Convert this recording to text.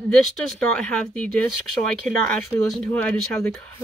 This does not have the disc, so I cannot actually listen to it. I just have the